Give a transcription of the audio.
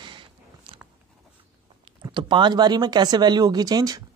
तो 5 बारी में कैसे वैल्यू होगी चेंज?